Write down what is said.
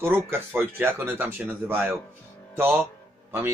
Skorupkach swoich, czy jak one tam się nazywają, to